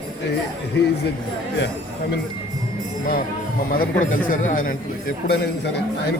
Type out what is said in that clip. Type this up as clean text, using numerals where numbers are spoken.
He's, I mean, మా mother కూడా కలిశారు. ఆయన అంటే ఎప్పుడైనా సరే ఆయన.